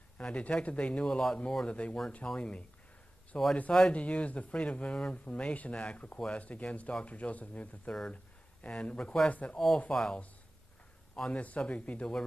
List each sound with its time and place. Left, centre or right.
0.2 s speech: centre